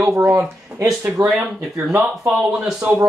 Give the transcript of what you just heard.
Over on Instagram. If you're not following us over